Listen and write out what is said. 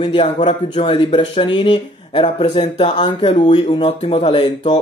Quindi è ancora più giovane di Brescianini e rappresenta anche lui un ottimo talento.